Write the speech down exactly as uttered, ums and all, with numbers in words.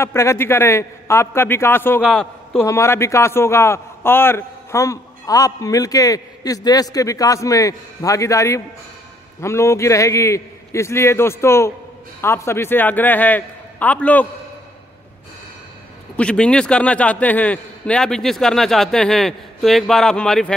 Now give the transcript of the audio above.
प्रगति करें। आपका विकास होगा तो हमारा विकास होगा और हम आप मिलके इस देश के विकास में भागीदारी हम लोगों की रहेगी। इसलिए दोस्तों आप सभी से आग्रह है, आप लोग कुछ बिजनेस करना चाहते हैं, नया बिजनेस करना चाहते हैं तो एक बार आप हमारी।